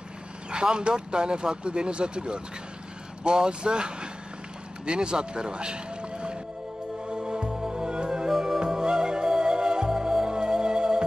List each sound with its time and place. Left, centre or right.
0.5 s speech: right
7.1 s music: right
8.3 s music: centre
8.5 s music: right